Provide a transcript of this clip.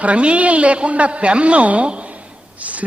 ప్రమేయం లేకుండా పెన్ను.